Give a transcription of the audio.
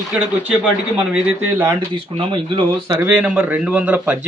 ఇక్కడికి వచ్చేపాటికి మనం ఏదైతే ల్యాండ్ తీసుకున్నామో ఇందులో సర్వే నెంబర్ 218.